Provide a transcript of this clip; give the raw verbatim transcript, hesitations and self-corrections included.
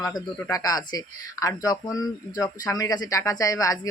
আমার কাছে দুটো টাকা আছে। আর যখন যখন স্বামীর কাছে টাকা চাইবে আজকে।